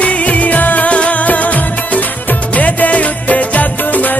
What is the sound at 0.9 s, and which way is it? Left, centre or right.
Music, left.